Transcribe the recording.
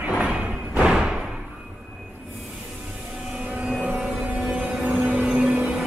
(no speech)